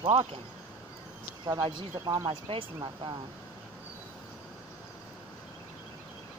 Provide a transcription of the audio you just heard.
Walking. So I used up all my space on my phone.